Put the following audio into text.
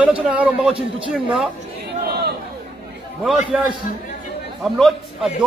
Ino nalalombako cintu cinga. Mwe bafyashi, I'm not a